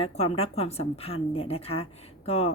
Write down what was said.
ความรักความสัมพันธ์เนี่ยนะคะก็